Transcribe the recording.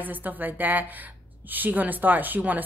And stuff like that, she want to